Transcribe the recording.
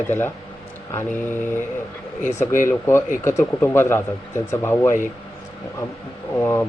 त्याला. आणि हे सगळे लोक एकत्र कुटुंबात राहतात. त्यांचा भाऊ आहे एक.